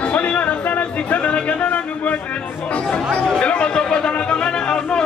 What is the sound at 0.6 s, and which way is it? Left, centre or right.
Speech, left.